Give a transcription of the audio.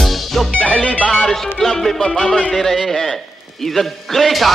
जो पहली बार इस क्लब में परफॉर्मेंस दे रहे हैं। Is a great.